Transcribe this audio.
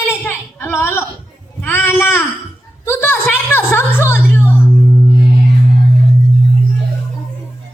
નહીં થાય. હાલો હાલો. ના ના, તું તો સાહેબનો સમસો જ રહ્યો.